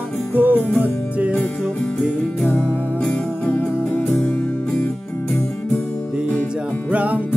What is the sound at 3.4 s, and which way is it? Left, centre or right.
Music, left.